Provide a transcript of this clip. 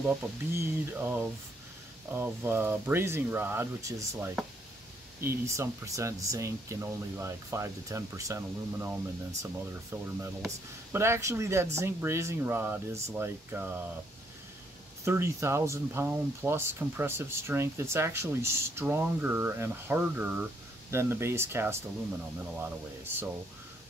Up a bead of brazing rod, which is like 80 some percent zinc and only like 5 to 10% aluminum and then some other filler metals. But actually that zinc brazing rod is like 30,000 pound plus compressive strength. It's actually stronger and harder than the base cast aluminum in a lot of ways. So